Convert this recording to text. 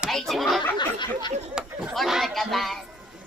Right சொல்றதை கேள.